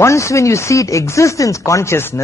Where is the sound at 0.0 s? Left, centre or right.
Left.